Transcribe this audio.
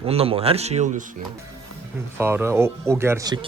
Ondan mı? Her şeyi alıyorsun ya. Fara o gerçek.